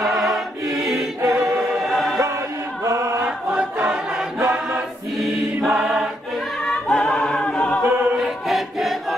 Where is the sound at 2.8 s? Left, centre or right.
Right.